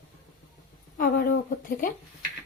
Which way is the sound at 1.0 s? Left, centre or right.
Left.